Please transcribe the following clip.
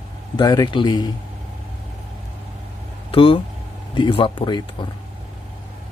directly to the evaporator.